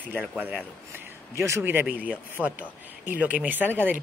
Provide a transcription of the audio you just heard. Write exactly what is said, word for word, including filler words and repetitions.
Al cuadrado. Yo subiré vídeos, fotos y lo que me salga del